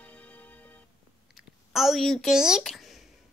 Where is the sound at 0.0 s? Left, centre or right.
Left.